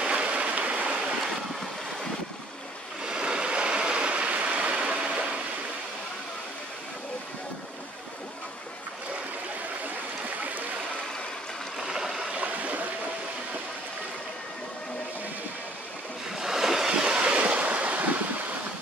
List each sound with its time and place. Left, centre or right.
0.0 s stream: right
3.0 s stream: right
11.8 s stream: centre
12.4 s stream: right
16.3 s waves: centre
17.0 s waves: right